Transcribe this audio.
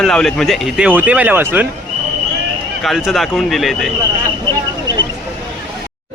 लावलेत, म्हणजे इथे होते पहिल्यापासून, कालचं दाखवून दिले ते.